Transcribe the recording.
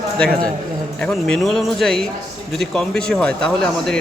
দেখা যায়। এখন ম্যানুয়াল অনুযায়ী যদি কম বেশি হয় তাহলে আমাদের।